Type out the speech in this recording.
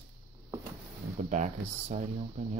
The back of society open, yep.